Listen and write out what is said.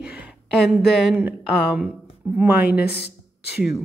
And then minus 2.